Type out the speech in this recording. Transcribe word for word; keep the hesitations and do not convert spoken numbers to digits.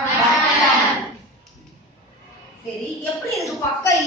வட்டம். சரி, எப்படி இதுக்கு பக்கம்?